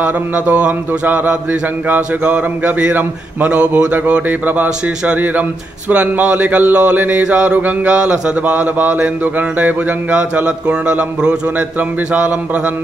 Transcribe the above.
नतोऽहं तुषाराद्रिशङ्काशगौरं गभीरं मनोभूतकोटिप्रभाषि शरीरं स्फुरन्मौलिकल्लोलिनी चारुगङ्गालसद्बालबालेन्दुकण्ठे भुजङ्गा चलत्कुण्डलं भ्रूषु नेत्रं विशालं प्रसन्न।